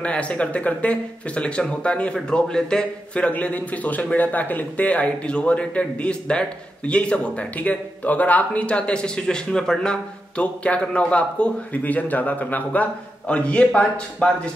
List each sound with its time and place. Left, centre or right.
0.0 s speech: centre